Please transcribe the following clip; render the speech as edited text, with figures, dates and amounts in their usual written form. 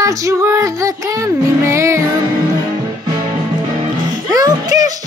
Thought you were the candy man. Who kissed